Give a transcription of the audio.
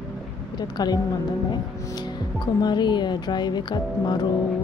ඊටත් කලින් මන් දන්නේ. කොහොම හරි ඩ්‍රයිව් එකත් මරු.